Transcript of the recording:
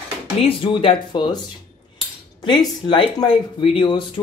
Please do that first. Please like my videos to